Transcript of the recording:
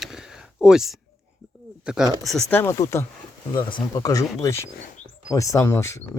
Ось така система тут. Зараз вам покажу ближче. Ось сам наш.